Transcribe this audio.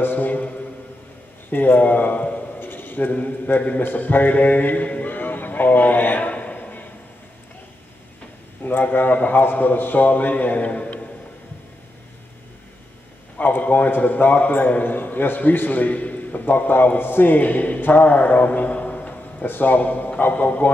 Me. He didn't let me miss a payday. Or I got out of the hospital shortly, and I was going to the doctor, and just recently, the doctor I was seeing, he retired on me, and so I was going.